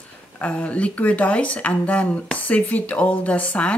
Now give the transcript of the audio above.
Liquidize and then sieve it all the sand.